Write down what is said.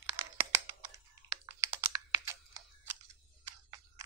(no speech)